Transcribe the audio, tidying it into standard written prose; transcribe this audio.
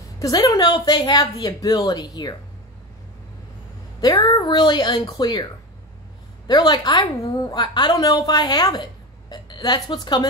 Because they don't know if they have the ability here. They're really unclear. They're like, I don't know if I have it. That's what's coming.